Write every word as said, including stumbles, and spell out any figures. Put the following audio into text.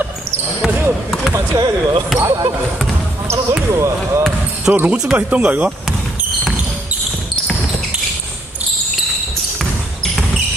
야, 지금, 지금 반칙 아니야, 지금. 하나 돌리고 와. 아. 저 로즈가 했던가, 이거?